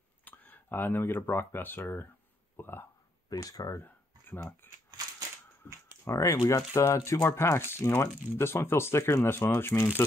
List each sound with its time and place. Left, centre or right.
0.2 s speech: left
3.3 s speech: left
3.8 s a sound: left
5.6 s speech: left
6.0 s speech: left